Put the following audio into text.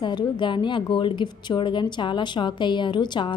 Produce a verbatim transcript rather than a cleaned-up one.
కానీ ఆ gold gift చూడగానే చాలా షాక్ అయ్యారు. చాలా.